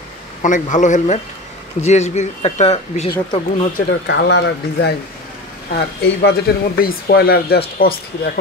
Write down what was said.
অনেক ভালো হেলমেট। জিএসবির একটা বিশেষত্ব গুণ হচ্ছে এটার কালার আর ডিজাইন। আর এই বাজেটের মধ্যে স্পয়লার জাস্ট অস্থির। এখন।